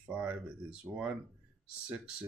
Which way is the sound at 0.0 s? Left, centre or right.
Centre.